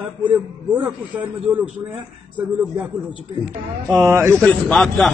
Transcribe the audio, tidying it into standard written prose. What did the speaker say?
पूरे गोरखपुर शहर में जो लोग सुने हैं सभी लोग व्याकुल हो चुके हैं। इस बात का।